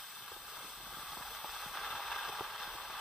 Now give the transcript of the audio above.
(no speech)